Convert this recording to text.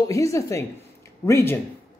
Here's the thing, region.